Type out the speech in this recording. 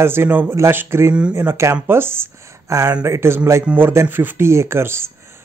As you know, lush green campus, and it is like more than 50 acres.